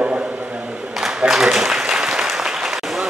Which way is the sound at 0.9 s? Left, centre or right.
Centre.